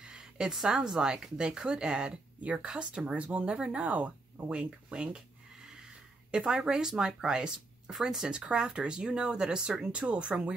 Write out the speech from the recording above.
It sounds like they could add, your customers will never know. Wink, wink. If I raise my price, for instance, crafters, you know that a certain tool from